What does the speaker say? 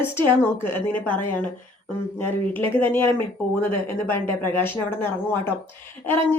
Rest ചെയ്യാൻ നോക്ക് എന്നിങ്ങനെ പറയാണ്. ഞാൻ വീട്ടിലേക്ക് തന്നെയാണ് പോകുന്നത് എന്ന് പറഞ്ഞിട്ട് പ്രകാശൻ അവിടെ നിന്ന് ഇറങ്ങുവാട്ടോ. ഇറങ്ങി.